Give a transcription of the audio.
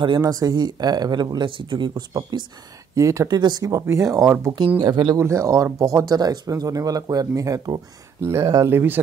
हरियाणा से ही अवेलेबल है शिजू की कुछ पपीज़। ये 30 डेज की पपी है और बुकिंग अवेलेबल है और बहुत ज़्यादा एक्सपीरियंस होने वाला कोई आदमी है तो ले भी।